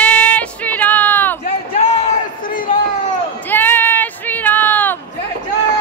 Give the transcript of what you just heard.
Shri Ram, Jai Jai Shri Ram, Jai Shri Ram, Jai Jai.